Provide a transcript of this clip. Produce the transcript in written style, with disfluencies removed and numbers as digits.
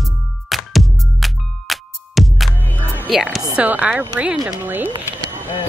Yeah, so I randomly